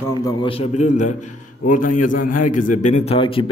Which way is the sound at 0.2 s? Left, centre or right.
Left.